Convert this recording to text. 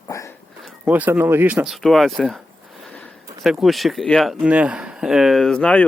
Ось аналогічна ситуація. Цей кущик я не знаю.